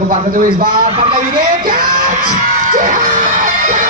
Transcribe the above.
पार करते हुए इस बार पकड़ा विकेट, कैच।